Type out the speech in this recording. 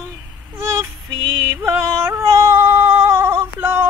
The fever of love.